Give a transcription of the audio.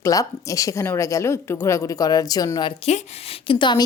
Club, সেখানে ওরা গেল একটু ঘোরাঘুরি করার জন্য আর কি। কিন্তু আমি